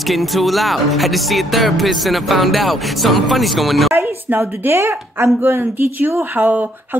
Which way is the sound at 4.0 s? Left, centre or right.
Right.